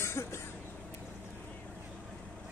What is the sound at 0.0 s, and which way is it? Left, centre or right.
Cough, left.